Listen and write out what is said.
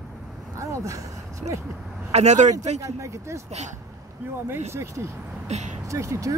I don't know. Another I didn't think I'd make it this far. You know what I mean? 60, 62.